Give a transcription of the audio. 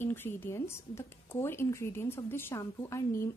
Ingredients. The core ingredients of this shampoo are neem